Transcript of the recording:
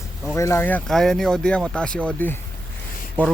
Okay lang yan. Kaya ni Odi yan. Mataas si Odi.